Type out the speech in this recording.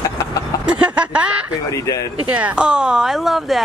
Exactly what he did. Yeah. Oh, I love that.